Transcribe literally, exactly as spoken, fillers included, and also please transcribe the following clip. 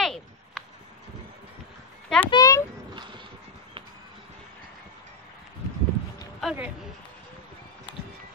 Nothing? Okay.